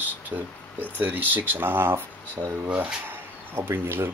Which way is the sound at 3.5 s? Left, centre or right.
Right.